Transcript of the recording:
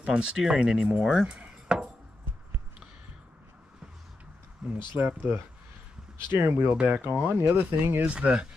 On steering anymore. And we'll slap the steering wheel back on. The other thing is the